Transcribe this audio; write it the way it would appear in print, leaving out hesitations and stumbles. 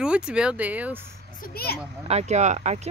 Meu Deus. Subir. Aqui, ó. Aqui,